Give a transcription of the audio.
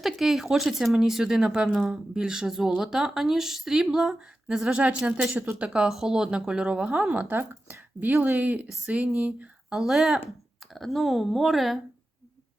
Таки хочеться мені сюди, напевно, більше золота, аніж срібла, незважаючи на те, що тут така холодна кольорова гама, так, білий, синій, але, ну, море.